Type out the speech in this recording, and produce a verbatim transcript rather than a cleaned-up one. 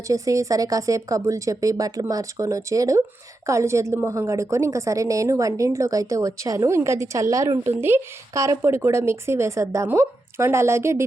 వచ్చేసి సరే కాసేపు కబుర్లు చెప్పి బట్టలు మార్చుకొని వచ్చాడు. కాళ్ళు చేతులు మొహం కడుక్కొని ఇంకా సరే నేను వంటింట్లోకి అయితే వచ్చాను. ఇంకా అది చల్లారి ఉంటుంది, కారపొడి కూడా మిక్సీ వేసేద్దాము. అండ్ అలాగే.